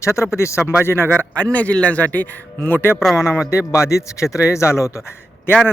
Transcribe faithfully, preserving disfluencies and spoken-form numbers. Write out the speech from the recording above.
छत्रपती संभाजीनगर अन्य जिल्ह्यांसाठी मोठ्या प्रमाणामध्ये बाधित क्षेत्र हे झालं होतं. त्यानंतर.